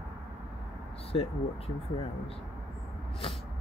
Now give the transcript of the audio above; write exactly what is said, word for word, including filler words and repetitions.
Sit and watch him for hours.